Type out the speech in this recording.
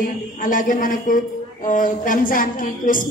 అలాగే మనకు రంజాన్కి, క్రిస్మస్.